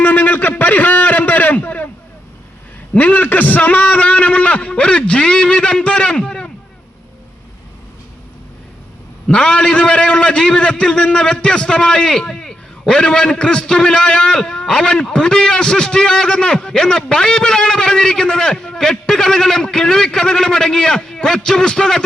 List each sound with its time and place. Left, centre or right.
0.0 s a sound: left
2.9 s a man's voice: left; by 6.5 s centre
9.2 s a man's voice: left